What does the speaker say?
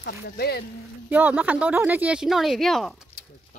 Yo, mà khăn tao thôi nó chia xin nó liền biểu.